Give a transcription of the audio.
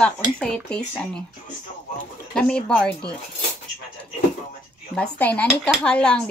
Unsay taste ani? Lami ba or di? Basta inani kahalang.